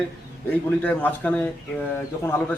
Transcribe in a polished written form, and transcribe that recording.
এই গলিটায় মাঝখানে যখন আলোটা।